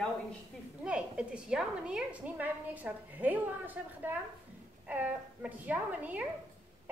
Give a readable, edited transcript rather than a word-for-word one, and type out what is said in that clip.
Jouw initiatief doen. Nee, het is jouw manier. Het is niet mijn manier. Ik zou het heel anders hebben gedaan. Maar het is jouw manier.